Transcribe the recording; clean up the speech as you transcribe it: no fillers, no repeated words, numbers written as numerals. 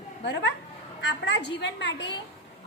બરોબર? આપણા જીવન માટે.